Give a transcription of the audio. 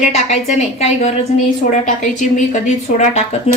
टाकायचं नाही, काही गरज नाही सोडा टाकायची. मी कधीच सोडा टाकत नाही.